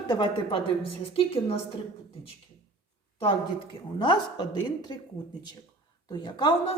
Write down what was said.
Давайте подивимося, скільки в нас трикутничків. Так, дітки, у нас один трикутничок. То яка у нас